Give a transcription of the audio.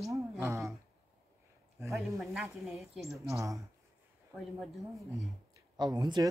कहिले म नातिना चेलो, कहिले म। अब हुन्छ।